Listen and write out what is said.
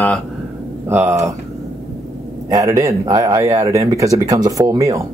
Add it in. I add it in because it becomes a full meal.